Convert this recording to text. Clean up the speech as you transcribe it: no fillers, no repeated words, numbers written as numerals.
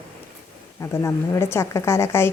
അപ്പോൾ നമ്മളിവിടെ ചക്കക്കാലൊക്കെ ആയി.